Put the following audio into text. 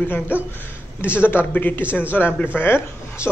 This is the turbidity sensor amplifier. So